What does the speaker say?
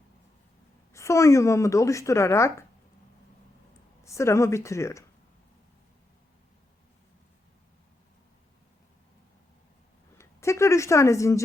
Son yuvamı da oluşturarak sıramı bitiriyorum. Tekrar 3 tane zincir.